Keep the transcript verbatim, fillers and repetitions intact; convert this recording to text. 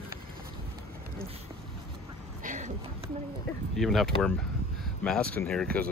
You even have to wear masks in here because